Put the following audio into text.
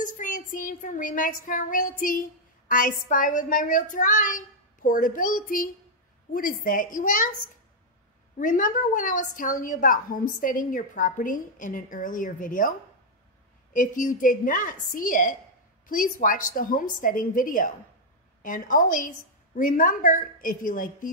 Is Francine from RE/MAX Crown Realty. I spy with my realtor eye, portability. What is that, you ask? Remember when I was telling you about homesteading your property in an earlier video? If you did not see it, please watch the homesteading video. And always remember, if you like these